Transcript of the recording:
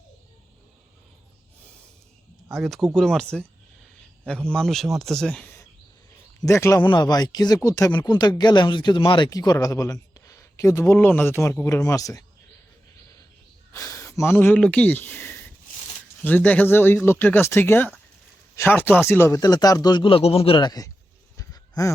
আগে তো কুকুরে মারছে, এখন মানুষে মারতেছে। দেখলাম না ভাই, কি যে কোথায়, মানে কোন থেকে গেলে এখন যদি কেউ মারে কি করার আছে বলেন? কেউ তো বললো না যে তোমার কুকুরের মারছে। মানুষ হইলো কি, যদি দেখা যায় ওই লোকটার কাছ থেকে স্বার্থ হাসিল হবে, তাহলে তার দোষগুলো গোপন করে রাখে। হ্যাঁ।